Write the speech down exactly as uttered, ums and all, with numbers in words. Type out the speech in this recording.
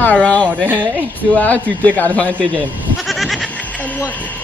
Around, eh? So I have to take advantage and And what?